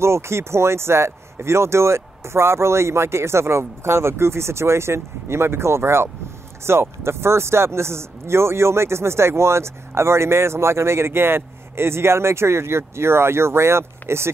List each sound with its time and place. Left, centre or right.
0.0 s speech: right